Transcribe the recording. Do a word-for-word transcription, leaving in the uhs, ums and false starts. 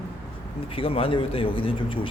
근데 비가 많이 올 때 여기는 좀 조심.